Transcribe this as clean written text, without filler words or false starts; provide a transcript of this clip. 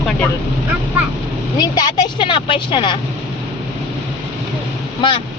ಕೊಂಡಿರು. ನಿಂಗೆ ತಾತ ಇಷ್ಟನಾ, ಅಪ್ಪ ಇಷ್ಟನಾ? ಮಾ.